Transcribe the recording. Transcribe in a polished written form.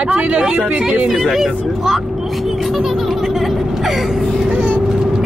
Attila, gib ihn. Gesagt, das Brocken.